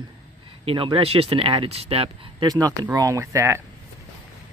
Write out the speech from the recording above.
You know, but that's just an added step. There's nothing wrong with that.